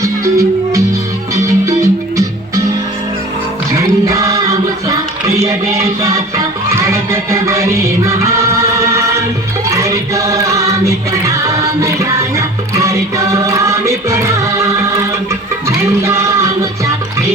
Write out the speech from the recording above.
झेंडा आमचा प्रिय देशाचा फडकत वरी महान, करीतो आम्ही प्रणाम याला, करीतो आम्ही प्रणाम. झेंडा आमचा.